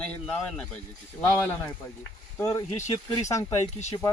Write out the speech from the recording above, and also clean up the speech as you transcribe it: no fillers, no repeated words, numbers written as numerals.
नाही, हे लावायला नाही पाहिजे ती. लावायला नाही पाहिजे. तर हे शेतकरी सांगताय की शिफारस.